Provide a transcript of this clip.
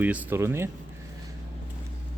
Сторони.